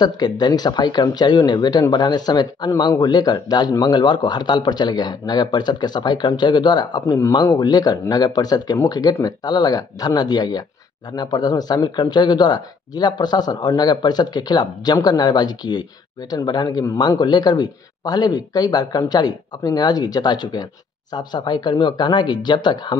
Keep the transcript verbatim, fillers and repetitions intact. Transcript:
के दैनिक सफाई कर्मचारियों ने वेतन बढ़ाने समेत अन्य मांगों को लेकर आज मंगलवार को हड़ताल पर चले गए हैं। नगर परिषद के सफाई कर्मचारियों के द्वारा अपनी मांगों को लेकर नगर परिषद के मुख्य गेट में ताला लगा धरना दिया गया। धरना प्रदर्शन में शामिल कर्मचारियों के द्वारा जिला प्रशासन और नगर परिषद के खिलाफ जमकर नारेबाजी की गई। वेतन बढ़ाने की मांग को लेकर भी पहले भी कई बार कर्मचारी अपनी नाराजगी जता चुके हैं। साफ सफाई कर्मियों का कहना है कि जब तक हम।